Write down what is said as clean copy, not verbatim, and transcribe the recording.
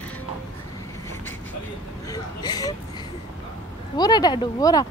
वो रहा डैडू, वो रहा।